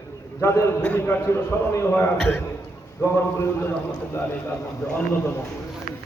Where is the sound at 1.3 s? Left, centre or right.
Left.